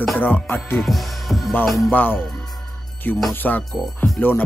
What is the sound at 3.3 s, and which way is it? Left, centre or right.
Speech, left.